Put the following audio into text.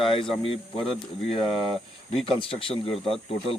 आयज आमी परत रिकन्स्ट्रक्शन करतात टोटल.